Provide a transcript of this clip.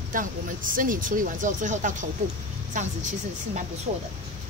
让我们身体处理完之后，最后到头部，这样子其实是蛮不错的。